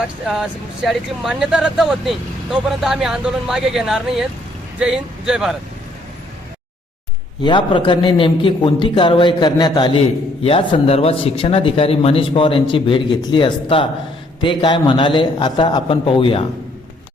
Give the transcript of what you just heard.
शाळेची मान्यता रद्द होत नाही तोपर्यंत आम्ही आंदोलन मागे घेणार नाही आहेत. जय हिंद, जय भारत. या प्रकरणी नेमकी कोणती कारवाई करण्यात आली, या संदर्भात शिक्षणाधिकारी मनीष पवार यांची भेट घेतली असता ते काय म्हणाले, आता आपण पाहूया.